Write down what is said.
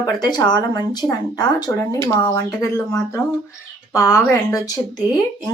పడితే చాలా మంచిదంట. చూడండి, మా వంటగదిలో మాత్రం బాగా ఎండొచ్చిద్ది.